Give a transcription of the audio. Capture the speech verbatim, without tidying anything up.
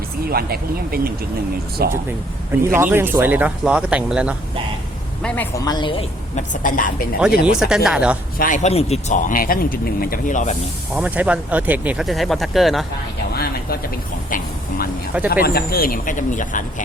sixty-one แต่พวกนี้มันเป็น หนึ่งจุดหนึ่ง หนึ่งจุดสอง หนึ่งจุดหนึ่งอันนี้ล้อก็ยังสวยเลยเนาะล้อก็แต่งมาแล้วเนาะ แต่ไม่ไม่ของมันเลย มัน standard เป็นแบบ อ๋ออย่างนี้ standard เหรอ ใช่เพราะ หนึ่งจุดสอง ไง ถ้า หนึ่งจุดหนึ่ง มันจะไม่ใช่ล้อแบบนี้ อ๋อ มันใช้บอลเออเทคเนี่ยเขาจะใช้ Bontrager เนาะ ใช่แต่ว่ามันก็จะเป็นของแต่งของมันเนี่ย เขาจะเป็น ถ้า Bontrager เนี่ยมันก็จะมีราคาที่แพง